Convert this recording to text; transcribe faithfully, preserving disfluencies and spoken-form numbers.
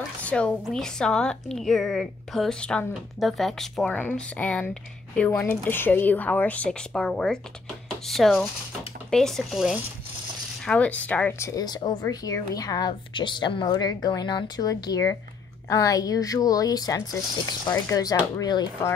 So we saw your post on the Vex forums and we wanted to show you how our six bar worked. So basically, how it starts is over here we have just a motor going onto a gear. Uh, usually, since a six bar goes out really far,